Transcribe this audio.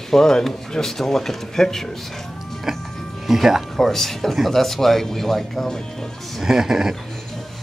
Fun just to look at the pictures. Yeah. Of course, you know, that's why we like comic books.